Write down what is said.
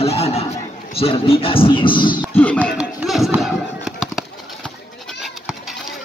Laana, Serdi Asis, Kimer, Lester.